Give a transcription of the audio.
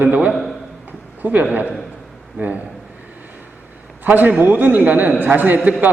된다고요? 구별해야 됩니다. 네. 사실 모든 인간은 자신의 뜻과